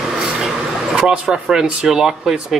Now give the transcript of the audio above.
Cross-reference your lock plates, make